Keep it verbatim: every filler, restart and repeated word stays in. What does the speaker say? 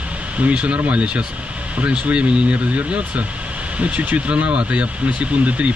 Ну, Миша нормально сейчас раньше времени не развернется. Ну, чуть-чуть рановато, я на секунды три.